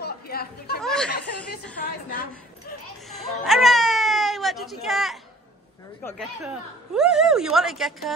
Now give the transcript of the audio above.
Yeah, it's going to be a surprise now. Hooray! What did you get? We got gecko. Woohoo! You want a gecko?